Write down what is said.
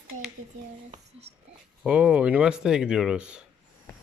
Gidiyoruz işte. Oo, üniversiteye gidiyoruz.